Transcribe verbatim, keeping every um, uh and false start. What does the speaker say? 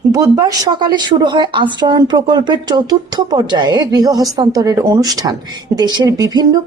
বুধবার সকালে শুরু হয় আশ্রয়ণ প্রকল্পের চতুর্থ পর্যায়ে গৃহ হস্তান্তরের অনুষ্ঠান। দেশের বিভিন্ন।